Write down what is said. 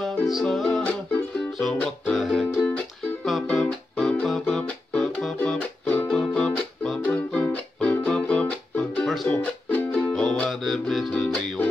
Answer. So what the heck? Verse 4. Oh, and admittedly,